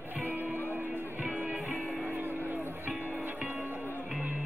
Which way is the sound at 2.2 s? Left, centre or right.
Right.